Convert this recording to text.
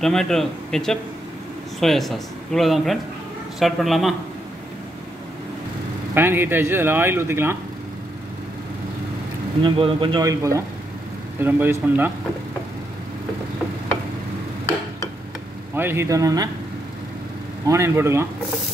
Tomato ketchup, soya sauce, இவ்வளோ தான் friends. Start பண்ணலாமா? பேன் ஹீட் ஆயிடுச்சு, அதில் ஆயில் ஊற்றிக்கலாம். கொஞ்சம் போதும், கொஞ்சம் ஆயில் போதும், இது ரொம்ப யூஸ் பண்ணலாம். ஆயில் ஹீட் ஆனோடனே ஆனியன் போட்டுக்கலாம்.